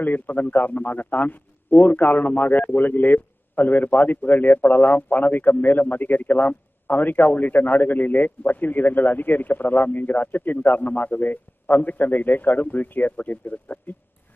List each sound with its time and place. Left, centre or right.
0.0 s a man's voice: left